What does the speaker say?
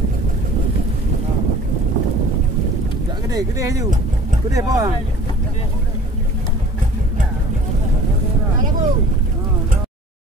Jak keudeh, keudeh ju. Keudeh bawah.